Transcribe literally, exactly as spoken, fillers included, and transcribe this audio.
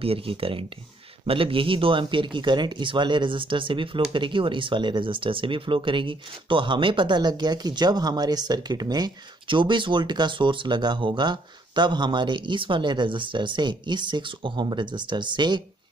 की करंट है। मतलब यही दो एम्पियर की करंट इस वाले रेजिस्टर से भी फ्लो करेगी और इस वाले रेजिस्टर से भी फ्लो करेगी। तो हमें पता लग गया कि जब हमारे सर्किट में चौबीस वोल्ट का सोर्स लगा होगा तब हमारे इस वाले रेजिस्टर से, इस six ohm resistor से।